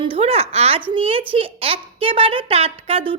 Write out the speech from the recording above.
বন্ধুরা, আজ নিয়েছি এক্কেবারে টাটকা।